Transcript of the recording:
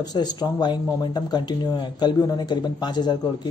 सबसे strong buying momentum continue है। कल भी उन्होंने करीबन 5,000 करोड़ की।